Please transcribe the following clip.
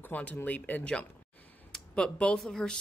Quantum Leap and Jump. But both of her